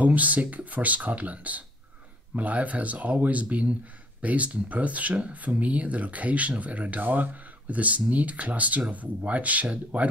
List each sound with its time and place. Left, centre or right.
0.0 s speech: right